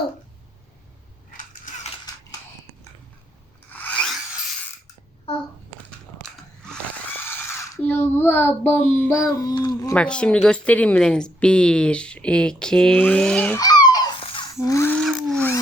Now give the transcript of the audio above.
Bak şimdi göstereyim mi Deniz? 1, 2.